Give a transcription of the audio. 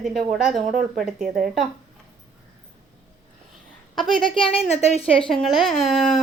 ഇതിന്റെ കൂടെ അതും കൂടെ ഉൾപ്പെടുത്തിയത് കേട്ടോ. അപ്പോൾ ഇതൊക്കെയാണ് ഇന്നത്തെ വിശേഷങ്ങൾ.